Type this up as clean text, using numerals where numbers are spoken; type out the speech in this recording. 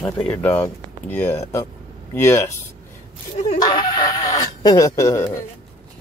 Can I pet your dog? Yeah. Oh, yes.